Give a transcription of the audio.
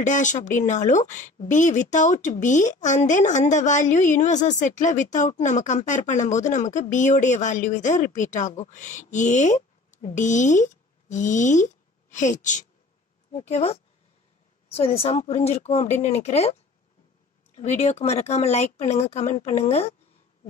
Dash அப்படின்னாலும் B without B and then அந்த value universal settle without நம்ம compare பண்ணும்போது நமக்கு பியோடைய வேல்யூ இதை ரிப்பீட் ஆகும். ஏ D E H. ஓகேவா? ஸோ இந்த சம் புரிஞ்சிருக்கும் அப்படின்னு நினைக்கிறேன். வீடியோக்கு மறக்காமல் லைக் பண்ணுங்கள், கமெண்ட் பண்ணுங்கள்.